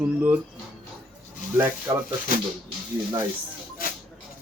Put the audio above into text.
সুন্দর, ব্ল্যাক কালারটা সুন্দর। জি, নাইস।